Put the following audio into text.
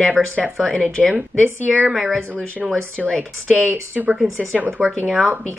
Never step foot in a gym. This year, my resolution was to like stay super consistent with working out.